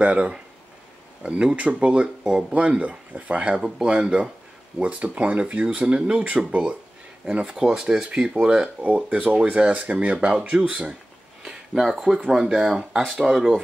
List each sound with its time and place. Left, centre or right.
0.0 s speech: right
3.6 s speech: centre
11.4 s a sound: centre
11.9 s speech: centre
12.3 s speech: centre